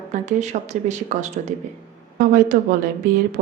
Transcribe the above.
আপনাকে সবচেয়ে বেশি কষ্ট দিবে। সবাই তো বলে বিয়ের।